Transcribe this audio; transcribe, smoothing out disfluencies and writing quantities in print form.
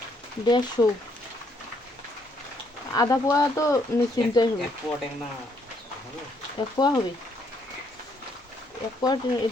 150। আধা পোয়া তো নিশ্চিন্তই হবে। এক পোয়া ট্যাংরা হবে। এক পোয়া হবে, এক পোয়া।